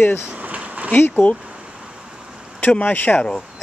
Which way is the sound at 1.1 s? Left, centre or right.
Left.